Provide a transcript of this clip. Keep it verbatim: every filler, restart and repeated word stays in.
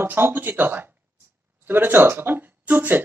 সংকুচিত হয়, বুঝতে পেরেছো? তখন চুপসে।